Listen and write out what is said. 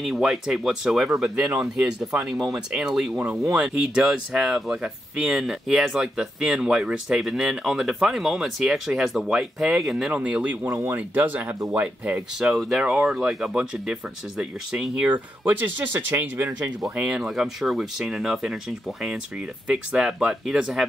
Any white tape whatsoever, but then on his Defining Moments and Elite 101, he does have like a thin, he has like the thin white wrist tape, and then on the Defining Moments, he actually has the white peg, and then on the Elite 101, he doesn't have the white peg. So there are like a bunch of differences that you're seeing here, which is just a change of interchangeable hand. Like, I'm sure we've seen enough interchangeable hands for you to fix that, but he doesn't have